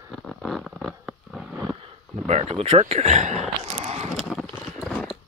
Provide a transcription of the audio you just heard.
The back of the truck.